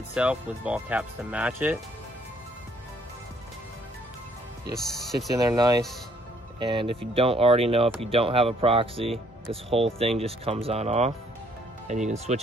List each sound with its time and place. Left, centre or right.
0.1 s speech: centre
4.7 s speech: centre
5.4 s speech: centre